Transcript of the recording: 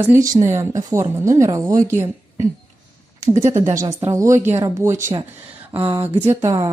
Различные формы нумерологии, где-то даже астрология рабочая, где-то